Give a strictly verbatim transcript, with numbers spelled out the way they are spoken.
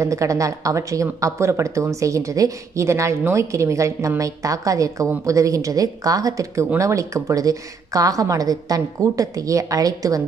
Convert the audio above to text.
இறந்து கிடந்தால் அவற்றையும் அப்புறப்படுத்தவும் செய்கின்றது. இதனால் நோய் கிருமிகள் நம்மை தாக்காதிருக்கவும் உதவுகின்றது. காகத்திற்கு உணவளிக்கும் பொழுது காகமானது தன் கூட்டத்தையே அழைத்து வந்து.